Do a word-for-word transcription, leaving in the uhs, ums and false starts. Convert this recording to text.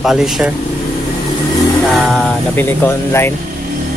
Polisher na nabili ko online.